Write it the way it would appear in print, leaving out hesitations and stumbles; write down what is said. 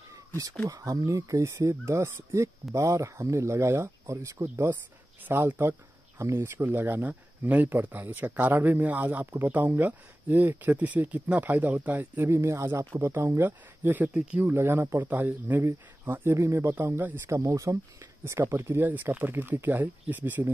इसको हमने कैसे एक बार हमने लगाया और इसको 10 साल तक हमने इसको लगाना नहीं पड़ता है। इसका कारण भी मैं आज आपको बताऊंगा। ये खेती से कितना फायदा होता है ये भी मैं आज आपको बताऊंगा। ये खेती क्यों लगाना पड़ता है ये भी मैं बताऊंगा। इसका मौसम, इसका प्रक्रिया, इसका प्रकृति क्या है, इस विषय में।